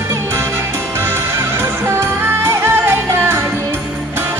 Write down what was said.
ผู้ชายอะไรน่าหยิก